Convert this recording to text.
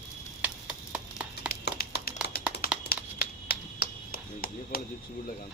దీపాలు చిచ్చుబుడ్లకు.